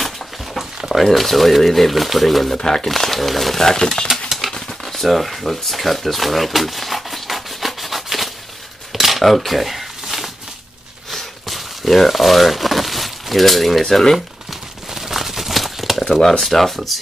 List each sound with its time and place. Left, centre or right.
1.0 s speech: centre
2.5 s speech: left
2.8 s speech: centre
3.7 s speech: left
4.1 s a sound: centre
4.8 s a sound: centre
8.9 s cutlery: centre
9.2 s a sound: centre
15.0 s crumpling: centre
16.2 s speech: centre